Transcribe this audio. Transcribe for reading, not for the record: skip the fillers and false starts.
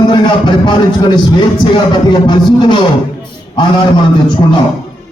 స్వతంత్రంగా పరిపాలించుకుని స్వేచ్ఛగా బతికే పరిస్థితులు ఆనాడు మనం తెచ్చుకున్నాం.